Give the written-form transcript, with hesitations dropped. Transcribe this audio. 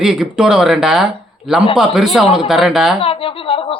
கிஃப்டோட வர்றேன்டா. லம்பா பெருசாக உனக்கு தர்றேன்டா. அது எப்படி நடக்கும்?